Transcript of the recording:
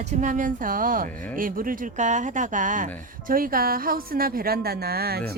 네. 하면서 예, 물을 줄까 하다가 네. 저희가 하우스나 베란다나 네.